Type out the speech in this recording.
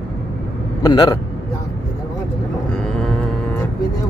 Bener. Ya, bener banget. Ini.